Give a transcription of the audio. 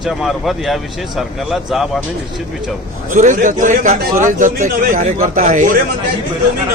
मार्फत याविषयी सरकारला जाब आम्ही निश्चित विचारू. सुरेश दत्त एक कार्यकर्ता आहे.